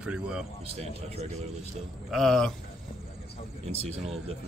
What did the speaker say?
Pretty well. You stay in touch regularly still? In season a little different.